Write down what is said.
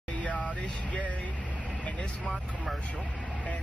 Y'all, this Ye, and it's my commercial. And